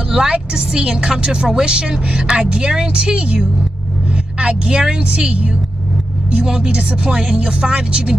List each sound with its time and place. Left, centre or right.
0.1 s a woman's voice: centre